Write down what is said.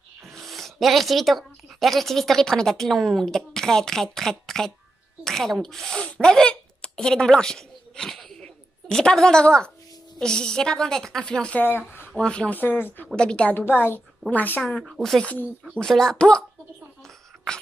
Les Rire TV Story promet d'être longue, d'être très très très très très longue. Vous avez vu? J'ai les dents blanches. J'ai pas besoin d'être influenceur ou influenceuse ou d'habiter à Dubaï ou machin ou ceci ou cela pour.